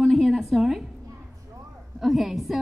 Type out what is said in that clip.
Want to hear that story? Sure. Okay, so.